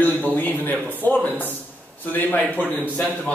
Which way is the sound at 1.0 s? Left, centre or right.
Left.